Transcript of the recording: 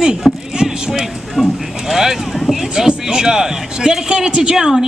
Ain't she sweet? All right? Don't be shy. Dedicated to Joan.